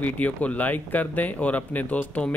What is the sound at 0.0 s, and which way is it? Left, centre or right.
Speech, left.